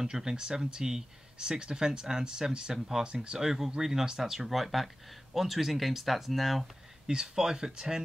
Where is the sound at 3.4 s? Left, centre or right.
Centre.